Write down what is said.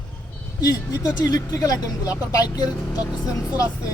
ইতে হচ্ছে ইলেকট্রিক্যাল আইটেমগুলো, আপনার বাইকের যত সেন্সর আছে।